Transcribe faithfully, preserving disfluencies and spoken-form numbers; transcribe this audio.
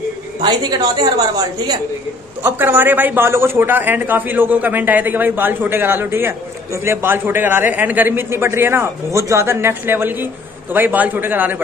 भाई से कटवाते हैं हर बार बाल, ठीक है। तो अब करवा रहे भाई बालों को छोटा। एंड काफी लोगों को कमेंट आए थे कि भाई बाल छोटे करा लो, ठीक है, तो इसलिए बाल छोटे करा रहे हैं। एंड गर्मी इतनी पड़ रही है ना, बहुत ज्यादा नेक्स्ट लेवल की, तो भाई बाल छोटे कराने पड़।